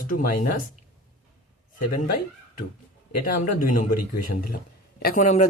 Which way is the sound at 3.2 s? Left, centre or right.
Left.